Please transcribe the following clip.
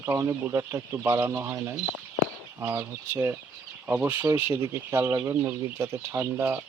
কারণে বুডারটা একটু বাড়ানো হয় নাই। আর হচ্ছে অবশ্যই সেদিকে খেয়াল রাখবেন মুরগির যাতে ঠান্ডা।